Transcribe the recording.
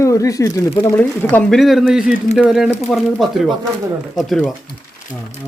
ഒരു ഷീറ്റിന് ഇപ്പോൾ നമ്മൾ ഇത് കമ്പനി തരുന്ന ഈ ഷീറ്റിന്റെ വിലയാണ് ഇപ്പോൾ പറഞ്ഞത് 10 രൂപ. 10 രൂപ. ആ.